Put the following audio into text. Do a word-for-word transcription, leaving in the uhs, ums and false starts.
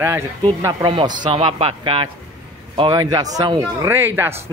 Laranja, tudo na promoção, abacate. Organização Rei das Frutas.